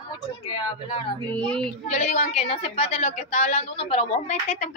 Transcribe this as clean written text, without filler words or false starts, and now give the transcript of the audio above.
Mucho que hablar. Sí. Yo le digo, aunque no sepas de lo que está hablando uno, pero vos metete aunque